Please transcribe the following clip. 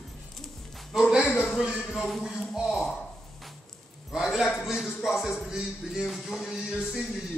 Notre Dame doesn't really even know who you are. Right? They like to believe this process begins junior year, senior year.